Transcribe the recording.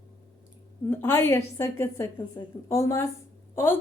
Hayır, sakın sakın sakın. Olmaz. Olmaz.